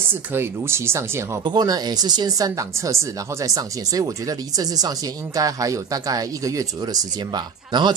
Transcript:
是可以如期上线哈。不过呢，是先三档测试，然后再上线，所以我觉得离正式上线应该还有大概一个月左右的时间吧。然后。